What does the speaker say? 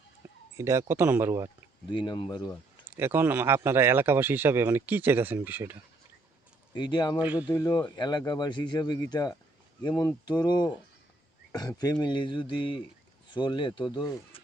এটা কত নম্বর ওয়ার্ড? 2 নম্বর ওয়ার্ড। এখন আপনারা এলাকাবাসী হিসাবে মানে কি চাইতেছেন বিষয়টা? এইটা আমার কথা হইলো, এলাকাবাসী হিসাবে গীতা এমন তোরও ফ্যামিলি যদি চলে তো।